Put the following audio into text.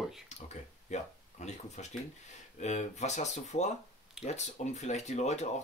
Okay, ja, kann ich gut verstehen. Was hast du vor jetzt, um vielleicht die Leute auch